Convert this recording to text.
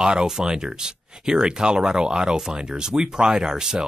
Auto Finders. Here at Colorado Auto Finders, we pride ourselves.